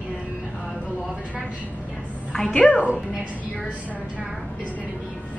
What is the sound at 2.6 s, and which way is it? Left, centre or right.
Speech, left.